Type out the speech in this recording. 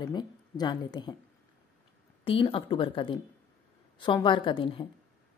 में जान लेते हैं। 3 अक्टूबर का दिन सोमवार का दिन है।